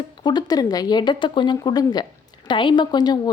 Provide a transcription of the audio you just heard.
கொடுத்துருங்க, இடத்த கொஞ்சம் கொடுங்க, டைமை கொஞ்சம்.